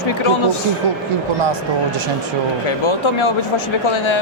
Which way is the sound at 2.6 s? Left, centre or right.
Left.